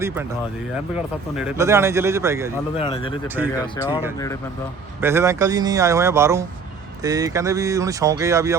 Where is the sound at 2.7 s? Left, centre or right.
Centre.